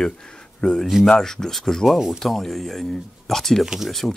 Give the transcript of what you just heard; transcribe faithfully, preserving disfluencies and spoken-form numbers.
L'image de ce que je vois, autant il y a une partie de la population.